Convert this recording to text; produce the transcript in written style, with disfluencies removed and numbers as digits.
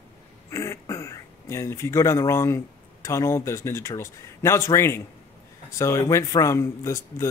And if you go down the wrong tunnel, there's Ninja Turtles. Now it's raining. So it went from the